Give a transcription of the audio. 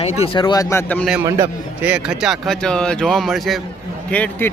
અહીંથી શરૂઆતમાં તમને મંડપ જે ખચાખચ જોવા મળશે ઠેઠથી.